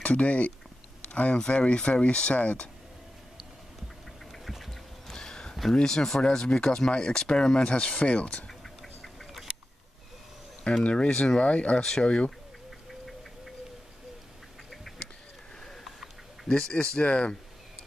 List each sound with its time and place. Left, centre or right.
0.0 s speech: left
4.3 s a sound: centre
5.8 s speech: centre
8.5 s bird: centre
10.8 s speech: left
11.4 s speech: left
14.9 s a sound: centre
16.4 s speech: left